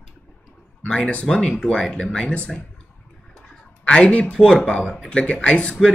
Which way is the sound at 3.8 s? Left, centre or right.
Left.